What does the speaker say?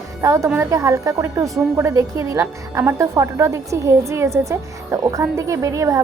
তাও তোমাদেরকে হালকা করে একটু জুম করে দেখিয়ে দিলাম। আমার তো ফটোটা দেখছি হেজি এসেছে। তো ওখান থেকে বেরিয়ে।